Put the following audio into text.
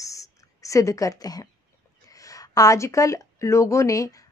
सिद्ध करते हैं। आजकल लोगों ने।